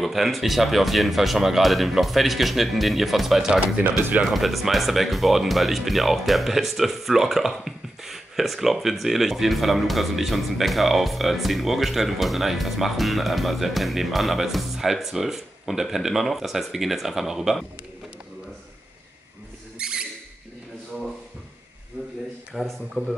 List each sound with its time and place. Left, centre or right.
0.0 s speech: centre
3.6 s speech: right
4.3 s speech: centre
19.8 s rodents: centre
22.5 s speech: centre